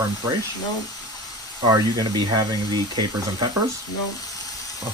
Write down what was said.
Creme fraiche? No. Are you going to be having the capers and peppers? No.